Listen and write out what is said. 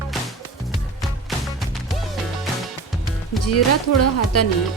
जिरा थोडं हाताने.